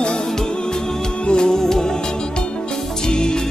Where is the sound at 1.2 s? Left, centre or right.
Left.